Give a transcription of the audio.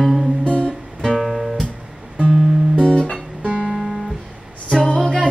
小学